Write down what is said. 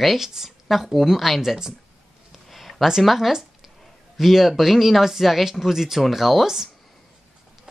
Rechts nach oben einsetzen. Was wir machen ist, wir bringen ihn aus dieser rechten Position raus.